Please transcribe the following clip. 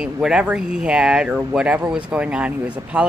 Whatever he had or whatever was going on, he was apologizing.